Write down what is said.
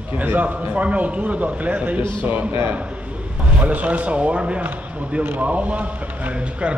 Exato, conforme a altura do atleta aí. Pessoal, é. Olha só essa Orbea modelo Alma, de carbono.